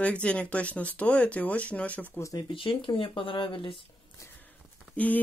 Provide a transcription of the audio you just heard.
Их денег точно стоит и очень-очень вкусные. Печеньки мне понравились. И